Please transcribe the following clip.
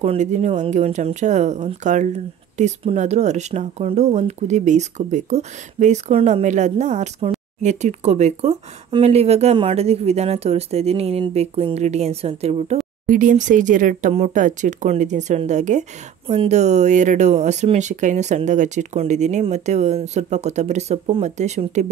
ಹಾಕ್ಕೊಂಡಿದ್ದೀನಿ. ಹಂಗೆ ಒಂದು ಚಮಚ, ಒಂದು ಕಾಲು ಟೀ ಸ್ಪೂನ್ ಆದರೂ ಅರಿಶಿನ ಹಾಕ್ಕೊಂಡು ಒಂದು ಕುದಿ ಬೇಯಿಸ್ಕೋಬೇಕು. ಬೇಯಿಸ್ಕೊಂಡು ಆಮೇಲೆ ಅದನ್ನ ಆರಿಸ್ಕೊಂಡು ಎತ್ತಿಟ್ಕೋಬೇಕು. ಆಮೇಲೆ ಇವಾಗ ಮಾಡೋದಕ್ಕೆ ವಿಧಾನ ತೋರಿಸ್ತಾ ಇದ್ದೀನಿ, ಏನೇನು ಬೇಕು ಇಂಗ್ರೀಡಿಯೆಂಟ್ಸು ಅಂತೇಳ್ಬಿಟ್ಟು. ಮೀಡಿಯಮ್ ಸೈಜ್ 2 ಟೊಮೊಟೊ ಹಚ್ಚಿಟ್ಕೊಂಡಿದ್ದೀನಿ ಸಣ್ಣದಾಗೆ, ಒಂದು 2 ಹಸಿರು ಮೆಣಸಿನ್ಕಾಯಿನೂ ಸಣ್ಣದಾಗಿ ಹಚ್ಚಿಟ್ಕೊಂಡಿದ್ದೀನಿ, ಮತ್ತು ಸ್ವಲ್ಪ ಕೊತ್ತಂಬರಿ ಸೊಪ್ಪು ಮತ್ತು ಶುಂಠಿ.